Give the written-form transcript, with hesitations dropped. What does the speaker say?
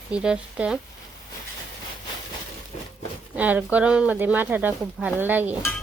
রসটা। আর গরমের মধ্যে মাঠাটা খুব ভালো লাগে।